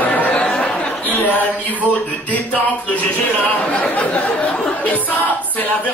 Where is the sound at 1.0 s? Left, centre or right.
Left.